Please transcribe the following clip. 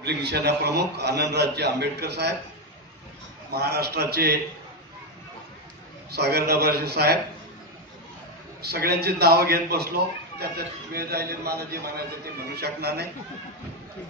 Republican सेना प्रमुख आनंदराजजी आंबेडकर साहेब, महाराष्ट्राचे सागर डबासे साहेब, सगळ्यांची नावं घेत बसलो, त्याच्यात वेळ जाईल, मला जे म्हणायचं ते म्हणू शकणार नाही.